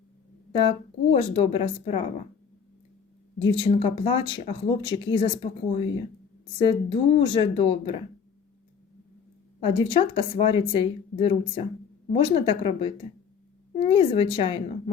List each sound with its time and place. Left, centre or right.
0.6 s speech: centre
3.4 s speech: centre
9.6 s speech: centre